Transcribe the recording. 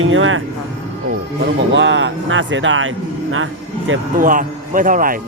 ใช่ไหม โอ้ก็ต้องบอกว่าน่าเสียดายนะ เจ็บตัวไม่เท่าไหร่